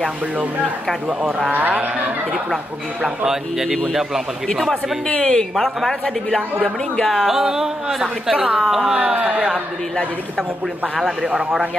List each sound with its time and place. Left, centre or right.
1.5 s speech: right
3.3 s speech: centre
5.0 s speech: centre
7.0 s speech: centre
8.9 s speech: right